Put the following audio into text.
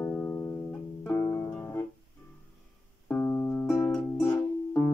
(no speech)